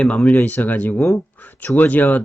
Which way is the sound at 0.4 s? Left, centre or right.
Left.